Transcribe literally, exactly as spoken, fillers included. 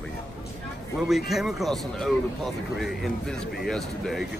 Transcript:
Well, we came across an old apothecary in Visby yesterday.